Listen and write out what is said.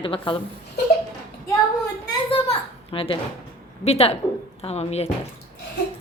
Hadi bakalım. Ya bu ne zaman? Hadi. Bir daha. Tamam, yeter.